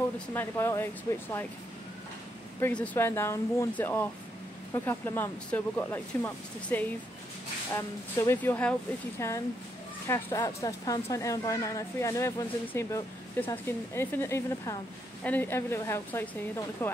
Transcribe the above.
Order some antibiotics, which like brings the swelling down, warns it off for a couple of months. So we've got like 2 months to save. So with your help, if you can, cash.app/#MBarry993. I know everyone's in the same boat, just asking if even a pound. Every little helps. Like I say, I don't want to call it.